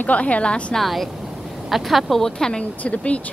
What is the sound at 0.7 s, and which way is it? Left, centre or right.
Speech, centre.